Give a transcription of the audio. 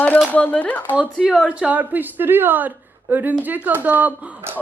Arabaları atıyor, çarpıştırıyor. Örümcek adam.